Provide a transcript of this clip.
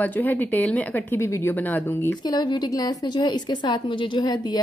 जो है डिटेल में इकट्ठी भी वीडियो बना दूंगी। इसके अलावा ब्यूटी ग्लैंस ने जो है इसके साथ मुझे जो है दिया।